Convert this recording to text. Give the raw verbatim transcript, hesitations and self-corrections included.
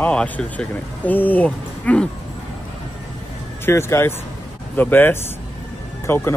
Oh, I should have taken it. Ooh. Mm. Cheers, guys. The best coconut.